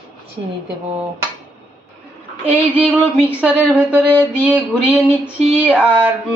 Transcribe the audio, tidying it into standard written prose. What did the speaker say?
চিনি দেব। এই যেগুলো মিক্সারের ভেতরে দিয়ে ঘুরিয়ে নিচ্ছি, আর